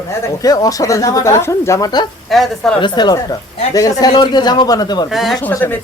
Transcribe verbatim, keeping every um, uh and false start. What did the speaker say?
ওকে, অসাধারণ কিন্তু কালেকশন। জামাটা, এটা সালোয়ারটা দেখেন, সালোয়ার দিয়ে জামা বানাতে পারবে, কোনো সমস্যা নেই।